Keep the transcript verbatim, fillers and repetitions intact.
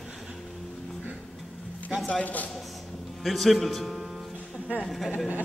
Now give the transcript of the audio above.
Ganz einfach das. Helt simpelt.